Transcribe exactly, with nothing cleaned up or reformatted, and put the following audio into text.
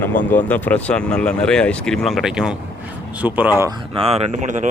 நம்ம அங்கே வந்தால் ஃப்ரெஷ்ஷாக நல்லா நிறைய ஐஸ்கிரீம்லாம் கிடைக்கும். சூப்பராக. நான் ரெண்டு மூணு தடவை.